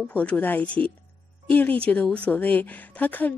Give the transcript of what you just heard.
婆住在一起。叶丽觉得无所谓，她看。